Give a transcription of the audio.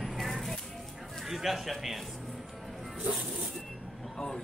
He's got chef hands. Oh.